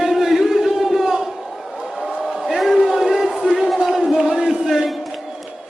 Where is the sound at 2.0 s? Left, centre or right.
Centre.